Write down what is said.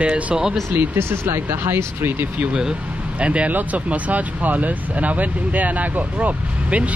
So obviously this is like the high street, if you will, and there are lots of massage parlors, and I went in there and I got robbed. Bench.